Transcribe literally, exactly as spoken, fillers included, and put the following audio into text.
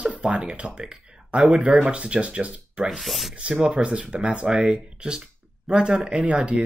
To finding a topic, I would very much suggest just brainstorming. Similar process with the maths I A, just write down any ideas.